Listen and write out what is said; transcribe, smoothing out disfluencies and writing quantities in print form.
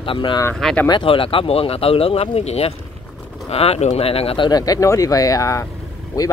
Tầm 200 m thôi là có một ngã tư lớn lắm quý vị nha. Đó, đường này là ngã tư này kết nối đi về Ủy ban.